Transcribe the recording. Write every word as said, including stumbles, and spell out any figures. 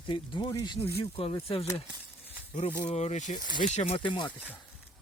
Дворічну гілку, але це вже, грубо говорячи, вища математика.